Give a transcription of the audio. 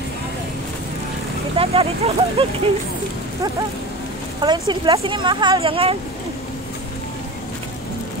Kita cari celana guys. Kalau di sebelah sini mahal, jangan.